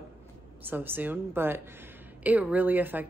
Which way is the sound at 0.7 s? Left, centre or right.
Centre.